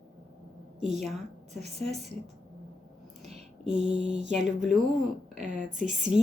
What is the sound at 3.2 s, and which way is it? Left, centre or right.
Speech, right.